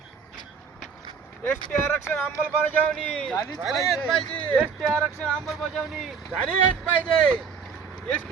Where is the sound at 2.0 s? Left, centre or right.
Left.